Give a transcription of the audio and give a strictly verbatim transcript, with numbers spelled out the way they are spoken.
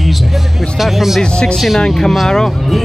We start from this sixty-nine Camaro.